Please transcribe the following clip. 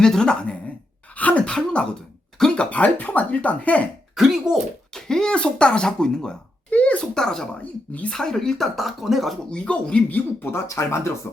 얘네들은 안 해. 하면 탄로 나거든. 그러니까 발표만 일단 해. 그리고 계속 따라잡고 있는 거야. 계속 따라잡아. 이 미사일을 일단 딱 꺼내가지고 이거 우리 미국보다 잘 만들었어.